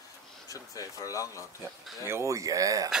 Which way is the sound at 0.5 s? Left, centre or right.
Left.